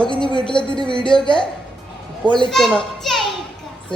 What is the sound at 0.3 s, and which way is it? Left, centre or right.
Speech, centre.